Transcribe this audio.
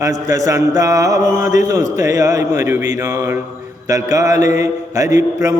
ഹസ്തസന്താപമതിസ്വസ്ഥയായി മരുവിനാൾ. തൽക്കാലേ.